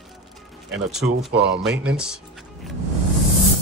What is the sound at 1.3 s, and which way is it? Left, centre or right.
Speech, right.